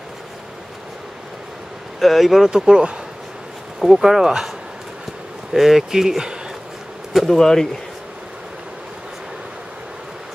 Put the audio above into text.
今のところここからは、木などがあり。